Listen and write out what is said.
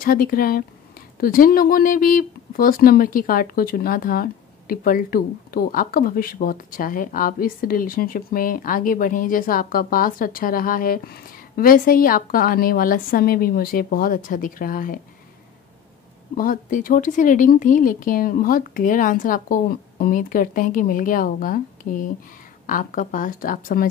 अच्छा दिख रहा है। तो जिन लोगों ने भी फर्स्ट नंबर की कार्ड को चुना था 222, तो आपका भविष्य बहुत अच्छा है। आप इस रिलेशनशिप में आगे बढ़ें। जैसा आपका पास्ट अच्छा रहा है वैसे ही आपका आने वाला समय भी मुझे बहुत अच्छा दिख रहा है। बहुत ही छोटी सी रीडिंग थी लेकिन बहुत क्लियर आंसर आपको उम्मीद करते हैं कि मिल गया होगा कि आपका पास्ट आप समझ।